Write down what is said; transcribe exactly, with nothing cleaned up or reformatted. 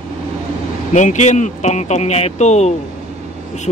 Mungkin tong-tongnya itu.